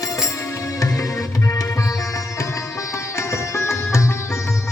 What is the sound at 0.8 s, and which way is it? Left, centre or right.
Music, left.